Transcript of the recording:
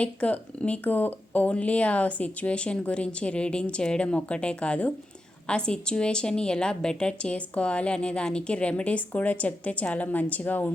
Like మీకు only ఆ situation గురించి రీడింగ్ చేయడం ఒక్కటే కాదు, ఆ సిచ్యువేషన్ని ఎలా బెటర్ చేసుకోవాలి అనే దానికి రెమెడీస్ కూడా చెప్తే చాలా మంచిగా.